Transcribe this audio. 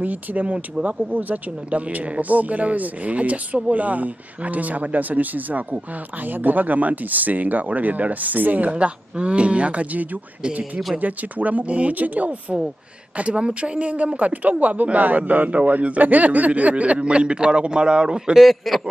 Muyitiremu nti bwe bakubuuza kino, ddamu kino, bwe boogera ajja sobola. Ate ekyabadde ansanyusizaako, Ayagala. Bwe bagamba nti senga, olabye ddala senga. Senga. Emyaka gyegyo, ekitiibwa ajja kituulamu bulungi nnyo. Kituufu, kati bamutrainingemu kati togwamu Abadde maanyi. Antawanyiza bintu bibiri ebiri, ebimuli mbitwala ku malaalo.